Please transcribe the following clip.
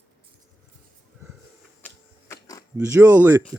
Бджоли.